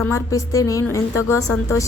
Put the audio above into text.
సమర్పిస్తే నేను ఎంతగా సంతోషిస్తాను.